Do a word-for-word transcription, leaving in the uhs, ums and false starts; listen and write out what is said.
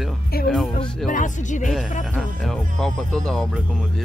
É o, é o, é o braço direito para tudo. É o pau para toda obra, como diz.